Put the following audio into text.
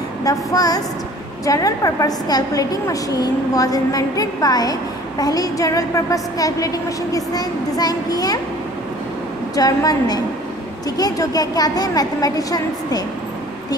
The first general purpose calculating machine was invented by, पहली general purpose calculating machine किसने design की है? German ने, ठीक है, जो क्या क्या थे? मैथमेटिशियंस थे, ठीक।